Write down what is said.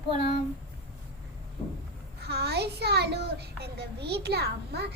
போகலாம். ஹாய் ஷாலு, எங்கள் வீட்டில் அம்மா.